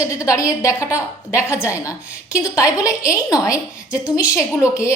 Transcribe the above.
দাঁড়িয়ে দেখা যায় না। কিন্তু তাই বলে এই নয় যে তুমি সেগুলোকে।